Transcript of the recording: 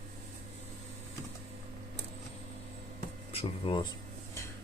Що тут у нас?